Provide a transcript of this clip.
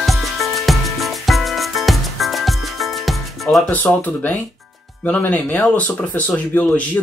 Olá pessoal, tudo bem? Meu nome é Ney Mello, sou professor de Biologia.